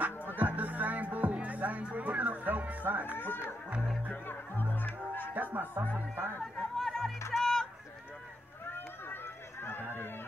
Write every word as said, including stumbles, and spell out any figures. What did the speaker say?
But got the same boo, same boo. Whipping up dope, sign. Whip it up, whip it up, whip it up. That's my sauce when you find it. About it.